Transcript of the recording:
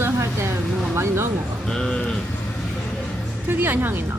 할 때 뭔가 많이 넣은 것 같아. 특이한 향이 나.